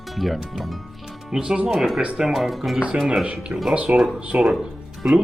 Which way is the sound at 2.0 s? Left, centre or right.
Right.